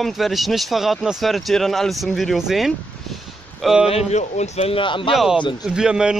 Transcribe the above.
Werde ich nicht verraten, das werdet ihr dann alles im Video sehen. Melden wir uns, wenn wir am Bahnhof sind. Wir melden